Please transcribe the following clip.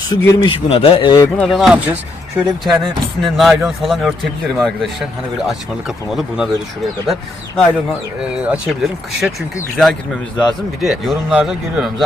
Su girmiş buna da. Buna da ne yapacağız? Şöyle bir tane üstüne naylon falan örtebilirim arkadaşlar. Hani böyle açmalı kapamalı, buna böyle şuraya kadar naylonu açabilirim. Kışa çünkü güzel girmemiz lazım. Bir de yorumlarda görüyorum.